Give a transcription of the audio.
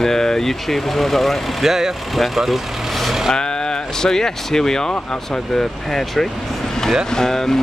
YouTube as well, is that right? Yeah. Yeah, cool. So yes, here we are outside the Pear Tree. Yeah.